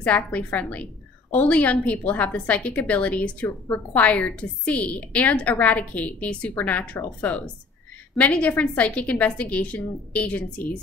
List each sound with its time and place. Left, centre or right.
0.0 s a woman's voice: left